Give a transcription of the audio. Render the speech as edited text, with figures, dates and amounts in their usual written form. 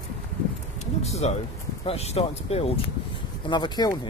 It looks as though they're actually starting to build another kiln here.